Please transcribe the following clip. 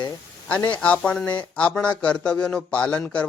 અને આપણને આપણા કર્તવ્યોનું પાલન કરવા.